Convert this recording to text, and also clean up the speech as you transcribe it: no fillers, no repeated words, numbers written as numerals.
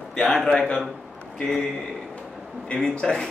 ત્યાં ટ્રાય કરું કે એવી ઈચ્છા?